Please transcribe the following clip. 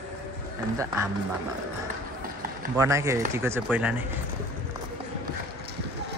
अन्त आम्मामा बनाएको यतिको चाहिँ पहिला नै।